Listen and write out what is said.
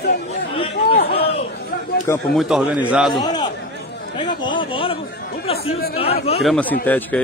Campo muito organizado. Pega a bola, bora, vamos pra cima os caras, vamos. Grama sintética.